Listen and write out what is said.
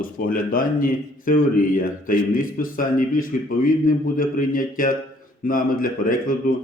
Спогляданні теорія таємниць Писання, більш відповідним буде прийняття нами для перекладу.